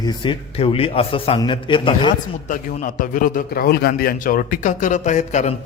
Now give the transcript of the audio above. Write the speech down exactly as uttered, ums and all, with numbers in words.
ही seat ठेवली असं सांगण्यात येत आहे. हाच मुद्दा घेऊन आता विरोधक राहुल गांधी यांच्यावर टीका करत आहेत, कारण.